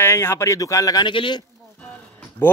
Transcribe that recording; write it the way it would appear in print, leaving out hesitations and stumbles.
यहाँ पर ये दुकान लगाने के लिए?